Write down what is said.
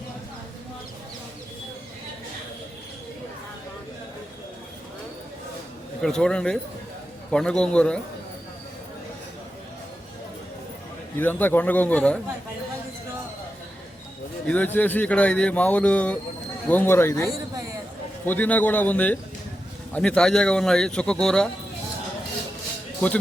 ఇక్కడ చూడండి కొండ గోంగూర, ఇదంతా కొండ గోంగూర. ఇది వచ్చేసి ఇక్కడ ఇది మామూలు గోంగూర. ఇది పుదీనా కూడా ఉంది. అన్ని తాజాగా ఉన్నాయి. చుక్కకూర, కొత్తిమీర.